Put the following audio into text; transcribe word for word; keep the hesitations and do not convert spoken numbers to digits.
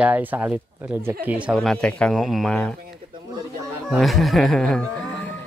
Ya, saalit rezeki saurna teh kanggo emak.